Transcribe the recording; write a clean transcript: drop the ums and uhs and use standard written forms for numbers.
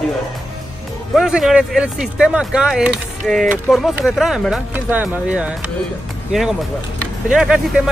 Bueno, señores, el sistema acá es por mozo te traen, ¿verdad? ¿Quién sabe más? Ya, ¿eh? Viene como bueno. Señores, acá el sistema.